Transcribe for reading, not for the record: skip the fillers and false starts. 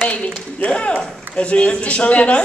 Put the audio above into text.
Baby. Yeah. Is he at the show tonight?